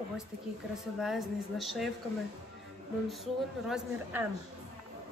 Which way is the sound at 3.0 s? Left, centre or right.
Centre.